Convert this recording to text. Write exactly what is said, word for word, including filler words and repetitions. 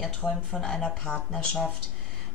Ihr träumt von einer Partnerschaft.